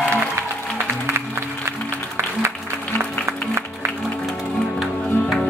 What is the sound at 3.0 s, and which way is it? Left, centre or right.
Music, right.